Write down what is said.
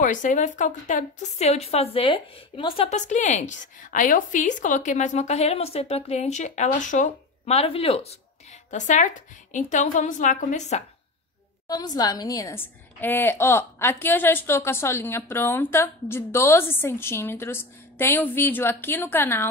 Isso aí vai ficar o critério do seu de fazer e mostrar para as clientes. Aí eu fiz, coloquei mais uma carreira, mostrei para a cliente, ela achou maravilhoso, tá certo? Então, vamos lá começar. Vamos lá, meninas. Ó, aqui eu já estou com a solinha pronta, de 12 centímetros. Tem o vídeo aqui no canal.